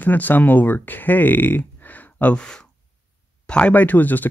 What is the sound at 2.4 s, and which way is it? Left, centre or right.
Speech, centre.